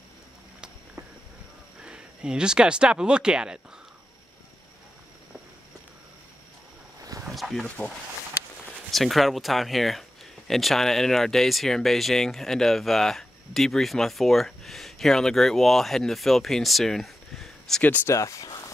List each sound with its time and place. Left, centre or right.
1.8 s speech: centre
7.0 s a sound: right
7.2 s a sound: centre
7.6 s speech: left
8.9 s speech: centre
18.0 s speech: left